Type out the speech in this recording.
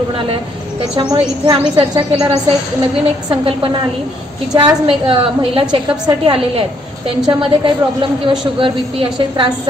रुग्णालय. त्याच्यामुळे इथे आम्ही चर्चा केल्यावर असं एक नवीन एक संकल्पना आली की ज्या आज महिला चेकअपसाठी आलेल्या आहेत, त्यांच्यामध्ये काही प्रॉब्लेम किंवा शुगर, BP असे त्रास.